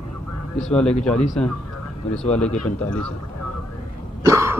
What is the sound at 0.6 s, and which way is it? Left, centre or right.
Speech, centre.